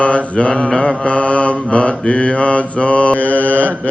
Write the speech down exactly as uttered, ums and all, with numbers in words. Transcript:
สนกรรมปฏิอโสเอ